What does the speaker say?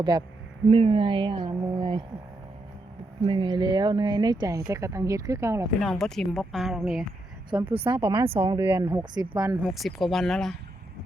แบบเหนื่อยอ่ะเมื่อย เหนื่อยแล้วเหนื่อยในใจแต่ก็ต้องเฮ็ดคือเก่าล่ะพี่น้องบ่ถิ่มบ่ปาหรอกเนี่ยสวนพุทราประมาณ2 เดือน60 วัน60กว่าวันแล้วล่ะ